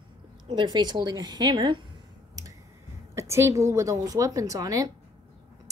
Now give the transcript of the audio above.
Leatherface holding a hammer, a table with all his weapons on it.